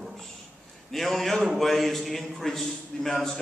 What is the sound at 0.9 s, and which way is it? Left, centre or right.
A man's voice, centre.